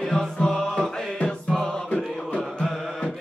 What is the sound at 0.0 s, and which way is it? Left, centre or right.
Music, centre.